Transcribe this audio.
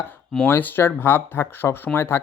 Moisture ভাব সবসময় থাকে।